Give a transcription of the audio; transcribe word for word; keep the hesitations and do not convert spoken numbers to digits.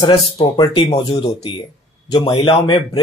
Property मौजूद होती है जो महिलाओं में।